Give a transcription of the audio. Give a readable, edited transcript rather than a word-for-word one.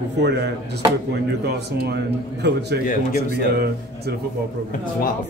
Before that, just quick one, your thoughts on Belichick going to the football program? Wow.